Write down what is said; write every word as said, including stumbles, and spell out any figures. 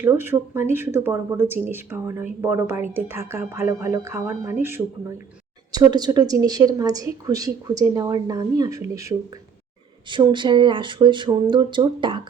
সুখ মানে শুধু বড় বড় জিনিস পাওয়া নয়, বড় বাড়িতে থাকা, ভালো ভালো খাওয়ার মানে সুখ নয়। ছোট ছোট জিনিসের মাঝে খুশি খুঁজে নেওয়ার নামই আসলে সুখ। সংসারের আসল সৌন্দর্য টাকা।